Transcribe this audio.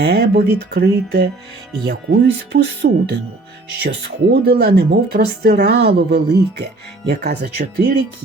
Небо відкрите і якуюсь посудину, що сходила, немов простирало велике, яка за чотири.